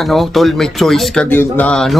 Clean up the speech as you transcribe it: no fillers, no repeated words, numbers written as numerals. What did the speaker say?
Ano, tol, may choice ka din na ano.